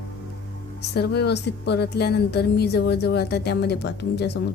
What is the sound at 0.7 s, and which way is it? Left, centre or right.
Speech, left.